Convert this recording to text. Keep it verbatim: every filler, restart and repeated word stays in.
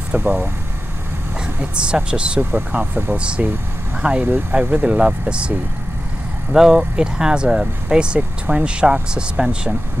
Comfortable. It's such a super comfortable seat. I, I really love the seat. Though it has a basic twin shock suspension.